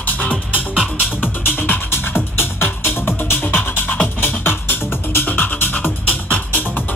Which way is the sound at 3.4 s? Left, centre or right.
Left.